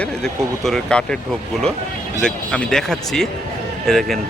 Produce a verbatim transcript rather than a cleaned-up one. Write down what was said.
এই যে কবুতরের কাঠের ঢোপগুলো, এই যে আমি দেখাচ্ছি, এই দেখেন।